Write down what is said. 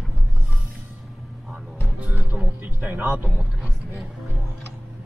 ずっと乗っていきたいなと思ってますね。